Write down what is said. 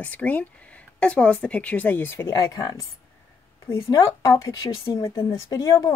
The screen, as well as the pictures I use for the icons. Please note, all pictures seen within this video belong